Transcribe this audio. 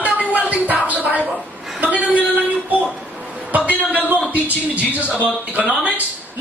Daming wealthy tao sa Bible. Ang nilalang yung poor. Pag tinanggal mo ang teaching ni Jesus about economics,